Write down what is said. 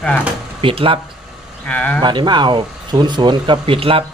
ปิดลับ บาดนี้มาเอา 00 ก็ปิดลับ